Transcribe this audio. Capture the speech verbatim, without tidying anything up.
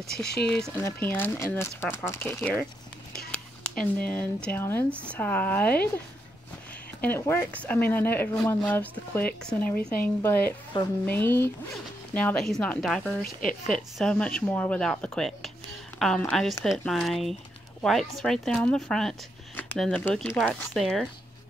Tissues and the pen in this front pocket here. And then down inside, and it works. I mean, I know everyone loves the Quicks and everything, but for me, now that he's not in diapers, it fits so much more without the Quick. Um, I just put my wipes right there on the front, then the Boogie wipes there.